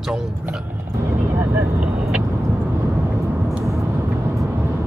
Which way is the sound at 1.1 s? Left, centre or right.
Right.